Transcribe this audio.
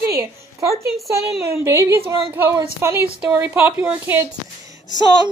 Cartoon Sun and Moon, Babies Learn Colors, Funny Story, Popular Kids, Song.